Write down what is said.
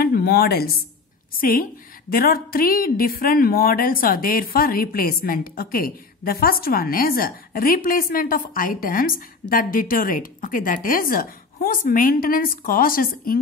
Models. See, there are three different models are there for replacement. Okay, the first one is replacement of items that deteriorate. Okay, that is whose maintenance cost is